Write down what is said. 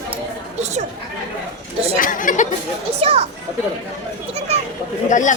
ಗಲ್ಲ.